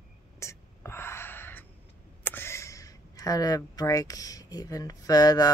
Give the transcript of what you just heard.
Had a break even further.